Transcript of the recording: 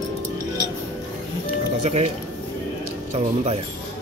Atasnya kayak salmon mentah ya.